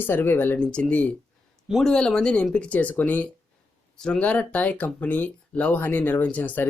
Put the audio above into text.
Survey వెల్లడించింది. 3000 మందిని ఎంపిక చేసుకుని శృంగార toy company love honey నిర్వహించిన సర్వే.